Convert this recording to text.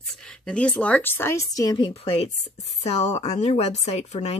Now these large size stamping plates sell on their website for